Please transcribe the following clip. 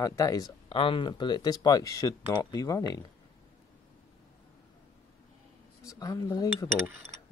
That is unbelievable. This bike should not be running. It's unbelievable.